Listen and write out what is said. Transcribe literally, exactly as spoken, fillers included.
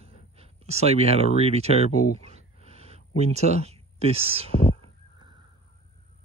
Say we had a really terrible winter, this